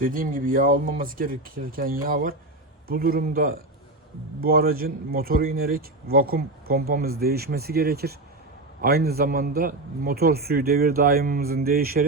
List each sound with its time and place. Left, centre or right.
0.0 s speech: right